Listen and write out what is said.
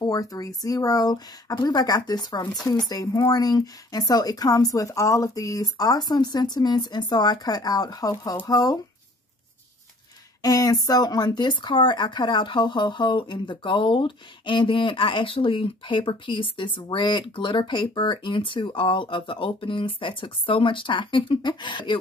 430. I believe I got this from Tuesday Morning. And so it comes with all of these awesome sentiments. And so I cut out ho, ho, ho. And so on this card, I cut out ho, ho, ho in the gold. And then I actually paper pieced this red glitter paper into all of the openings. That took so much time. It